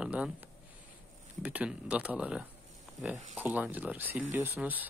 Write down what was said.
Bütün dataları ve kullanıcıları sil diyorsunuz.